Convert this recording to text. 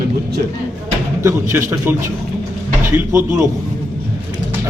হচ্ছে? দেখুন, চেষ্টা চলছে। শিল্প দুরকম।